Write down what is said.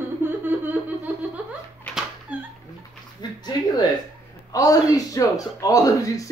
Ridiculous. All of these jokes, all of these.